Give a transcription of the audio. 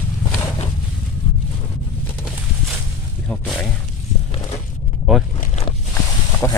Không tuổi. Ôi, có.